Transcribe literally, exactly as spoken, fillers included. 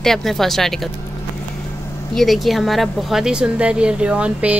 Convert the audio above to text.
अपने first article. ये देखिए हमारा बहुत ही सुंदर ये रेयॉन पे।